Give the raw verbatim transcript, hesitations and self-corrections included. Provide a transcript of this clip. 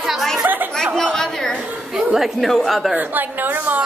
Like, like no other. Like no other. Like no tomorrow.